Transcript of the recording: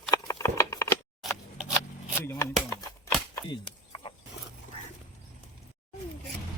Jamani.